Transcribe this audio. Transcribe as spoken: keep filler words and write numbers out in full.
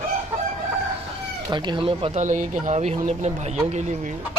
ताकि हमें पता लगे कि हाँ भी हमने अपने भाइयों के लिए।